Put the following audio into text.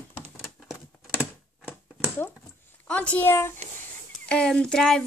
So. Und hier drei.